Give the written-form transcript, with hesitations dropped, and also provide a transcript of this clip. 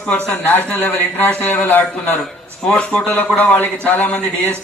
Person national level, international level ఆడుతున్నారు. Sports కోటాలో కూడా వాళ్ళకి చాలా మంది డిఎస్పీ.